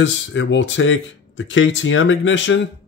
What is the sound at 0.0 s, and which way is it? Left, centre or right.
Speech, left.